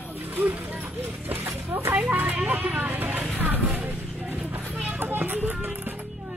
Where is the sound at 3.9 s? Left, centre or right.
Right.